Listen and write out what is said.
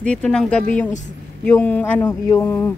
Dito ng gabi yung ano, yung